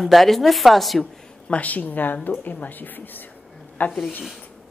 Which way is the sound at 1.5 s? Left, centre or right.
Left.